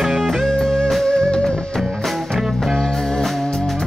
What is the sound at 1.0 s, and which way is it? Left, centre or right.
Music, left.